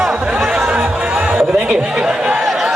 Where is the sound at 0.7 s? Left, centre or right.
Right.